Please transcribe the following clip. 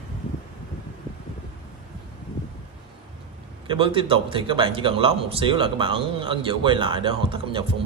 Cái bước tiếp tục thì các bạn chỉ cần lót một xíu là các bạn ấn giữ quay lại để hoàn tất cập nhật phần.